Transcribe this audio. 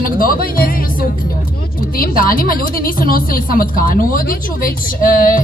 Doba i njezinu suknju. U tim danima ljudi nisu nosili samo tkanu odjeću, već